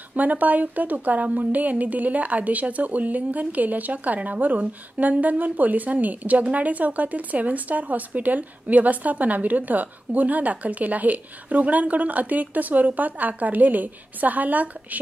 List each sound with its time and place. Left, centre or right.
0.1 s a woman's voice: right